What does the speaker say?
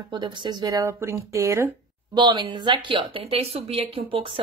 Pra poder vocês verem ela por inteira. Bom, meninas, aqui, ó, tentei subir aqui um pouco o